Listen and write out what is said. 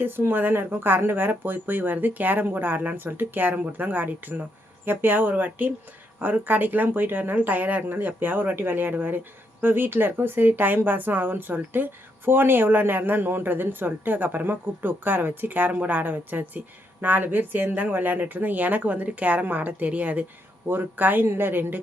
சும்மா தானே இருக்கும், கரண்ட் வேறு போய் போய் வருது, கேரம் போர்டு ஆடலான்னு சொல்லிட்டு கேரம் போர்டு தாங்க ஆடிட்டு இருந்தோம். எப்பயாவது ஒரு வாட்டி அவர் கடைக்கெலாம் போயிட்டு வரனால டயர்டாக இருக்கனால எப்பயாவது ஒரு வாட்டி விளையாடுவார். இப்போ வீட்டில் இருக்கோம், சரி டைம் பாஸும் ஆகும்னு சொல்லிட்டு ஃபோனே எவ்வளோ நேரம் தான் நோண்டுறதுன்னு சொல்லிட்டு அதுக்கப்புறமா கூப்பிட்டு உட்கார வச்சு கேரம் போர்டு ஆட வச்சாச்சு. 4 பேர் சேர்ந்தாங்க விளையாண்டுட்டு இருந்தோம். எனக்கு வந்துட்டு கேரம் ஆட தெரியாது. ஒரு காயின் இல்லை 2.